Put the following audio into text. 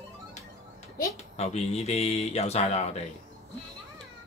咦？後邊呢啲有晒啦，我哋。